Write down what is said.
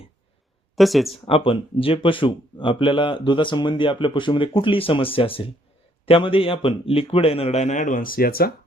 तसेच आपण जे पशु आपल्याला दुधासंबंधी आपल्या पशुमध्ये कुठलीही समस्या असेल, त्यामध्ये आपण लिक्विड एनरडायना ॲडव्हान्स याचा.